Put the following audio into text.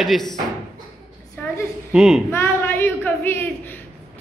السادس. سادس. ما رأيك في؟